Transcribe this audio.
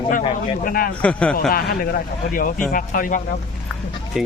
อยู่ข้างหน้าบอกลาท่านเลยก็ได้ครับเพราะเดี๋ยวที่พักเข้าที่พักแล้ว ถึง